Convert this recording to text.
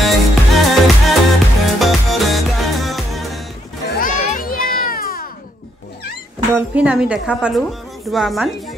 Dolphin আমি দেখা পালোঁ দুবাৰমান।